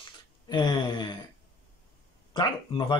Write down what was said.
Claro, nos va